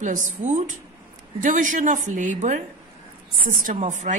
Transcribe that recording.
Plus food, division of labor, system of